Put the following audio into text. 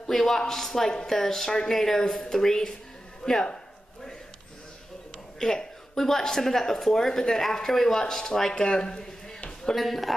We watched like the Sharknado 3, no. Okay, we watched some of that before, but then after we watched like, when